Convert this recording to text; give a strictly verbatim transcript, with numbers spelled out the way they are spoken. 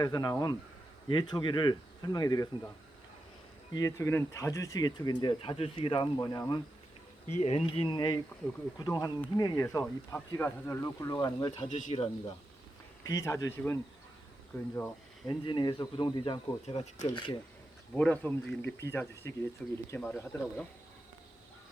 에서 나온 예초기를 설명해 드리겠습니다. 이 예초기는 자주식 예초기인데, 자주식이라면 뭐냐면 이 엔진의 그- 그 구동하는 힘에 의해서 이 바퀴가 저절로 굴러가는 걸 자주식이라 합니다. 비자주식은 그 이제 엔진에 의해서 구동되지 않고 제가 직접 이렇게 몰아서 움직이는 게 비자주식 예초기 이렇게 말을 하더라고요.